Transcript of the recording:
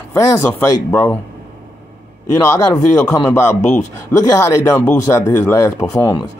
Fans are fake, bro. You know, I got a video coming by Boosie. Look at how they done Boosie after his last performance.